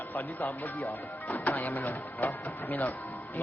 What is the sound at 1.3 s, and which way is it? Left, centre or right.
A man's voice, left.